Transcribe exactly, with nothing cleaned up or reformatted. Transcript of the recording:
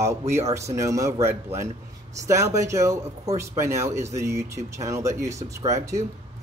Uh, we are Sonoma Red Blend. Style by Joe, of course, by now is the YouTube channel that you subscribe to.